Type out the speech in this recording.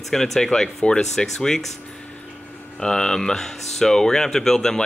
It's gonna take like 4 to 6 weeks. So we're gonna have to build them.